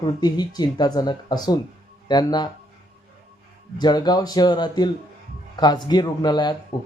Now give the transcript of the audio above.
प्रकृतीही चिंताजनक असून त्यांना जळगाव शहरातील खाजगी रुग्णालयात.